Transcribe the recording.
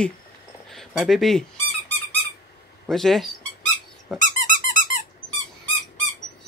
My baby. Where's it?